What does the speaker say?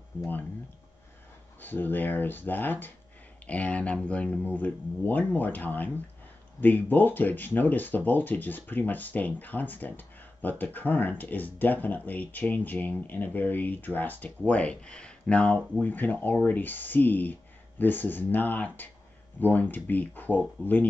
1. So there's that. And I'm going to move it one more time. The voltage, notice the voltage is pretty much staying constant, but the current is definitely changing in a very drastic way. Now we can already see this is not going to be, quote, linear.